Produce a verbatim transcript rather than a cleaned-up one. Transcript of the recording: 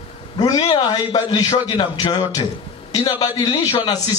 Dunia haibadilishwagi na mtu yoyote, inabadilishwa na sisi.